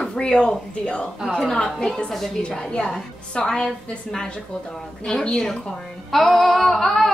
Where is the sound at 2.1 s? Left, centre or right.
Centre.